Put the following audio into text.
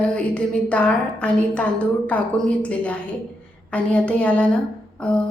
इथे मी डाळ आणि तांदूळ टाकून घेतलेले आहे आणि आता याला ना.